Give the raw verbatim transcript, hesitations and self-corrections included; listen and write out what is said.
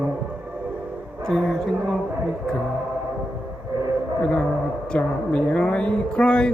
แต่ถึงเราไม่เกิด ก็น่าจะไม่ให้ใคร。